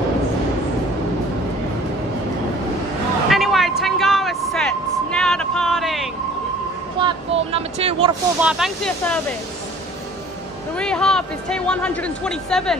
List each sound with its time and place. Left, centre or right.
3.3 s vehicle: centre
7.0 s vehicle: centre
8.4 s speech: centre
10.8 s speech: centre